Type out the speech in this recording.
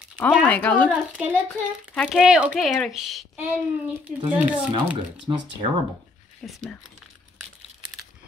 Oh my god, look. A skeleton. Okay, Eric. Shh. And if you Doesn't even smell good. It smells terrible. It smell.